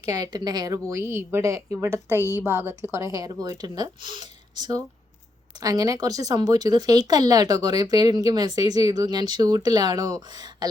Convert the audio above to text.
ആയിട്ട് എന്റെ ഹെയർ പോയി. ഇവിടുത്തെ ഈ ഭാഗത്തിൽ കുറേ ഹെയർ പോയിട്ടുണ്ട്. സോ അങ്ങനെ കുറച്ച് സംഭവിച്ചു. ഇത് ഫേക്ക് അല്ല കേട്ടോ. കുറേ പേര് എനിക്ക് മെസ്സേജ് ചെയ്തു, ഞാൻ ഷൂട്ടിലാണോ.